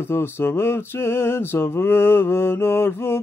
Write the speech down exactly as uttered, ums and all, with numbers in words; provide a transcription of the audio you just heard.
Though some have changed, some forever, not for.